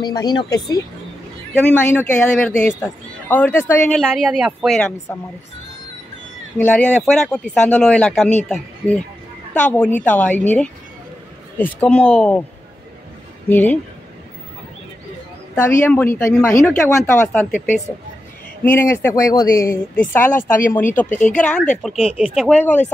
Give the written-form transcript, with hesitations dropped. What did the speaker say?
Me imagino que sí. Yo me imagino que haya de ver de estas. Ahorita estoy en el área de afuera, mis amores. En el área de afuera cotizando lo de la camita. Mire, está bonita, va ahí, mire. Es como, miren. Está bien bonita y me imagino que aguanta bastante peso. Miren este juego de sala, está bien bonito. Es grande porque este juego de sala